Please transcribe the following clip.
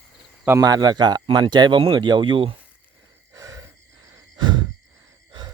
ประมาทแล้วก็มั่นใจว่ามือเดียวอยู่